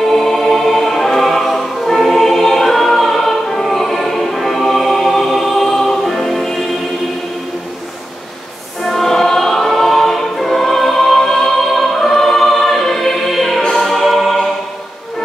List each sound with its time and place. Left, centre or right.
0.0 s music: centre
8.8 s choir: centre
13.6 s music: centre
13.8 s music: centre